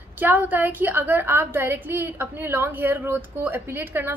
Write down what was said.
क्या होता है कि अगर आप डायरेक्टली अपने long hair growth को एपिलेट करना